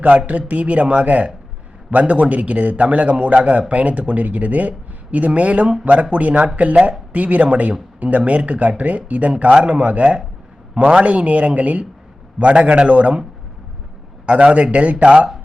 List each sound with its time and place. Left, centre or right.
0.3 s a man's voice: right
14.3 s a man's voice: right